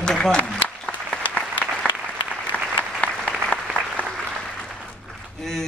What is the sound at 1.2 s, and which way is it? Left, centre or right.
Applause, left.